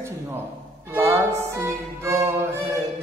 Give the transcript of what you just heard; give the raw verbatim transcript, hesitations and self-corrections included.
Ó. Lá, Si, Dó, Ré,